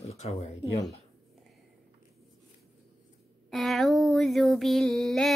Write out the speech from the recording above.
القواعد. يلا. أعوذ بالله.